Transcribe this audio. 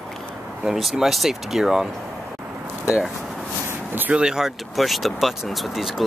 Let me just get my safety gear on. There. It's really hard to push the buttons with these gloves.